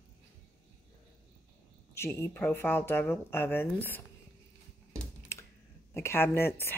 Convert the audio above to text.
GE Profile double ovens. The cabinets